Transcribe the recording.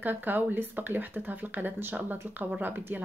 كاكاو اللي سبق لي وحطيتها في القناة، ان شاء الله تلقاو الرابط ديالها.